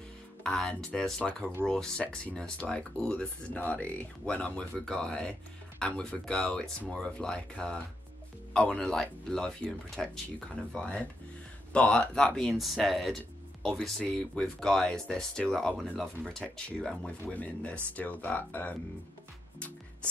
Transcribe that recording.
And there's like a raw sexiness, like, oh, this is naughty, when I'm with a guy. And with a girl, it's more of like a, I want to like love you and protect you kind of vibe. But that being said, obviously with guys, there's still that I want to love and protect you, and with women, there's still that